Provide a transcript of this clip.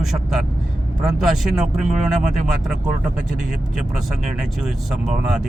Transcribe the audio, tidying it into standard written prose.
शकतात, परंतु अशी नोकरी मिळवण्यामध्ये मात्र कोर्ट कचेरीचे प्रसंग येण्याची संभावना अधिक.